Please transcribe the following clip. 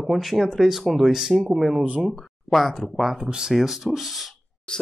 Continha 3 com 2, 5 menos 1, 4. 4 sextos.